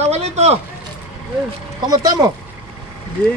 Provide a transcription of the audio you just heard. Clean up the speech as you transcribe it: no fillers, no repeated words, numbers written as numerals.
Abuelito, ¿cómo estamos? Bien.